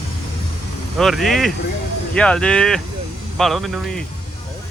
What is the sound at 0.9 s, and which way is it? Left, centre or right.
Vehicle, centre.